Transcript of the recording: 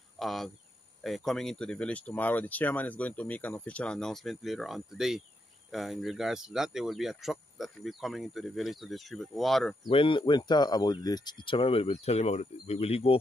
coming into the village tomorrow. The chairman is going to make an official announcement later on today. In regards to that, there will be a truck that will be coming into the village to distribute water. When talk about the chairman will tell him about it, will he go